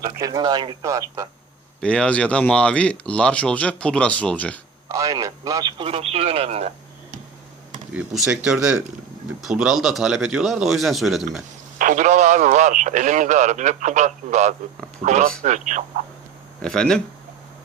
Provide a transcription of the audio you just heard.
Elinde hangisi varsa. Beyaz ya da mavi, large olacak, pudrasız olacak. Aynen. Large pudrasız önemli. Bu sektörde pudralı da talep ediyorlar da o yüzden söyledim ben. Pudralı abi var. Elimizde var. Bize pudrasız lazım. Pudrasız. Pudrasız çok. Efendim?